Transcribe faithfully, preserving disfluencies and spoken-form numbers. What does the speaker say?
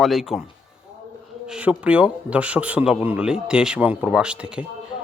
আলাইকুম। সুপ্রিয় দর্শক শ্রোতা মণ্ডলী, দেশ এবং প্রবাস থেকে।